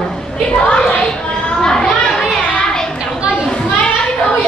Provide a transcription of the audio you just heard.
Cái thứ vậy? Chẳng có gì.